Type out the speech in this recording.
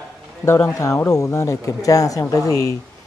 Đâu đang tháo đồ ra để kiểm tra xem cái gì.